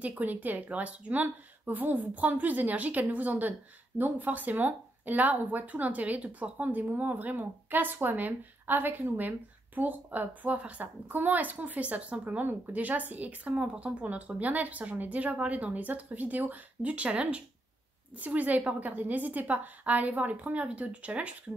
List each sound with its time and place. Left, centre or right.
0.0 s speech: right